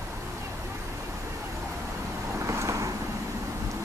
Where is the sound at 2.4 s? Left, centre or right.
Right.